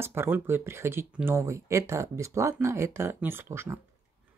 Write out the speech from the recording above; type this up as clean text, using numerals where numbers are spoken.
Пароль будет приходить новый. Это бесплатно, это несложно.